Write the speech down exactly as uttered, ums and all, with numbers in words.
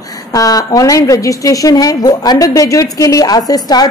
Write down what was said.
Online registration है वो under graduates के लिए आज से स्टार्ट।